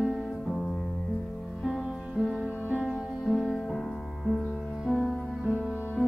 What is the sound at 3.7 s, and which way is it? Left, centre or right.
Music, centre.